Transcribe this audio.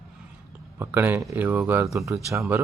పక్కనే ఏవో గారితో ఉంటుంది ఛాంబర్.